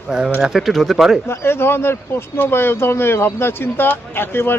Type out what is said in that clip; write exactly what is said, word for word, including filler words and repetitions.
মানে এফেক্টেড হতে পারে? না, এ ধরনের প্রশ্ন বা এ ধরনের ভাবনা চিন্তা একেবারে।